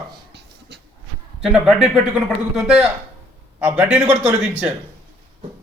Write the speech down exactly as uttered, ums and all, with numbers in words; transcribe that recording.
చిన్న బడ్డీ పెట్టుకుని బ్రతుకుతుంటే ఆ బడ్డీని కూడా తొలగించారు.